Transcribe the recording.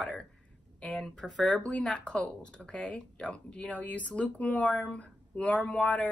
And preferably not cold, okay? Don't, you know, use lukewarm, warm water.